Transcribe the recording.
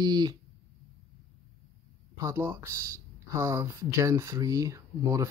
The padlocks have Gen 3 modified.